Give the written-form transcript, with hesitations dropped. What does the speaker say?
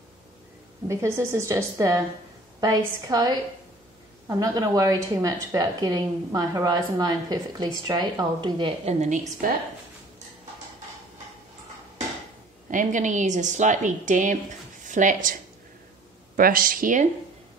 And because this is just the base coat, I'm not going to worry too much about getting my horizon line perfectly straight. I'll do that in the next bit. I am going to use a slightly damp, flat brush here.